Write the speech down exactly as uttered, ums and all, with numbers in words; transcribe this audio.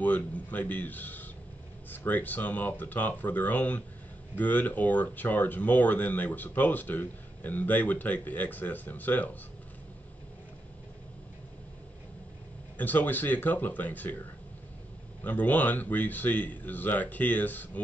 Would maybe scrape some off the top for their own good or charge more than they were supposed to, and they would take the excess themselves. And so we see a couple of things here. Number one, we see Zacchaeus.